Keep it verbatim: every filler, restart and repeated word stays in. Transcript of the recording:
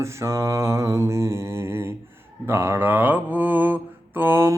স্বামী, দাঁড়াবো।